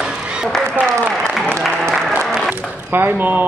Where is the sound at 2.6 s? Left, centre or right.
Right.